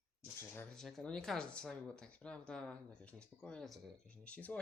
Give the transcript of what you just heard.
No nie każdy, czasami było tak, prawda, jakieś niespokojne, jakieś nieścisłości.